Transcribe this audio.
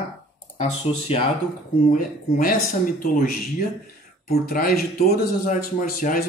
Associado com essa mitologia por trás de todas as artes marciais.